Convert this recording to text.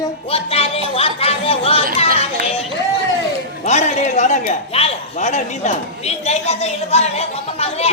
ஓத்தாரே ஓத்தாரே ஓத்தாரே. வாடா டேய், வாடாங்க. யாரு? வாடா, நீதான். ನೀನ್ ಧೈರ್ಯ ಇಲ್ಲಿ ಬರಲೇ ಒಮ್ಮ ಮಗನೇ.